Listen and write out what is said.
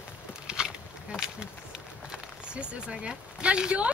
Köstlich. Süß ist er, gell? Ja, ja!